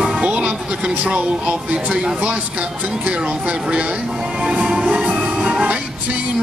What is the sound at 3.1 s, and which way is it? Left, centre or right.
Speech, right.